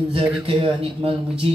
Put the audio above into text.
ذلك يا نعم المجيب.